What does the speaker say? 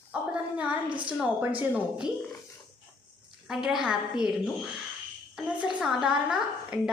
അപ്പോൾ തന്നെ ഞാനും ജസ്റ്റ് ഒന്ന് ഓപ്പൺ ചെയ്ത് നോക്കി, ഭയങ്കര ഹാപ്പി ആയിരുന്നു. എന്ന് വെച്ചാൽ സാധാരണ.